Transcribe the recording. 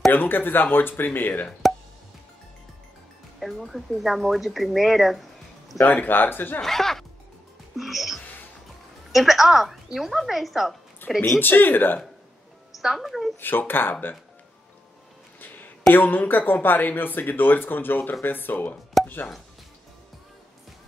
Eu nunca fiz amor de primeira. Eu nunca fiz amor de primeira. Dani, claro que você já. E, ó, e uma vez só. Acredita? Mentira! Só uma vez. Chocada. Eu nunca comparei meus seguidores com de outra pessoa. Já.